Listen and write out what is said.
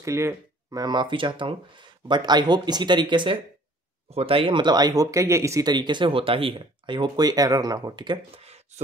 उसके लिए मैं माफ़ी चाहता हूँ, but I hope इसी तरीके से होता ही है, मतलब I hope क्या ये इसी तरीके से होता ही है, I hope कोई एरर ना हो, ठीक है।